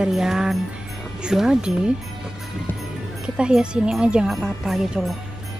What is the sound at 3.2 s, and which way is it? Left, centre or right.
Speech, right.